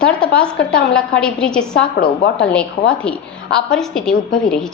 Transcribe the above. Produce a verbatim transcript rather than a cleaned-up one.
સ્થળ તપાસ કરતા આમલાખાડી બ્રિજ સાંકડો, બોટલનેક હોવાથી આ પરિસ્થિતિ ઉદ્ભવી રહી.